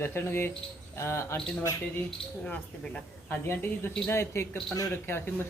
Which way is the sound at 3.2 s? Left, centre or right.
Left.